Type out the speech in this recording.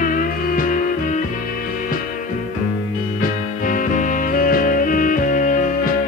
(no speech)